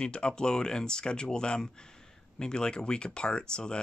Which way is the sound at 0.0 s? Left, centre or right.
Centre.